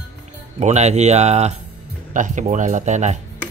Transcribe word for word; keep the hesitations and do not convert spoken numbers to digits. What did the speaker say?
Bộ này thì à, đây, cái bộ này là tên này.